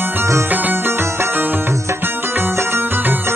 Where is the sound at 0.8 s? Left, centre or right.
Right.